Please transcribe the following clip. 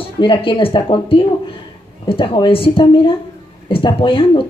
Mira quién está contigo. Esta jovencita, mira, está apoyándote.